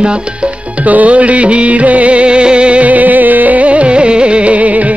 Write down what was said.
ना तोड़ हीरे।